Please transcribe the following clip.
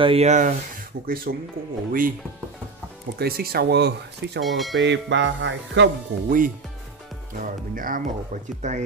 Một cây súng cũng của WE, một cây Sig Sauer P320 của WE. Rồi mình đã mở và chia tay.